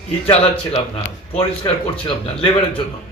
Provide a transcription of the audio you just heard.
চালাচ্ছিলাম না, পরিষ্কার করছিলাম না লেবারের জন্য।